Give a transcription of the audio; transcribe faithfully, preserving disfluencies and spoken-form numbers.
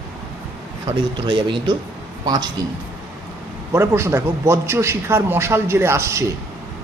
সঠিক উত্তর হয়ে যাবে কিন্তু পাঁচ দিন। পরের প্রশ্ন দেখো, বজ্র শিখার মশাল জেলে আসছে।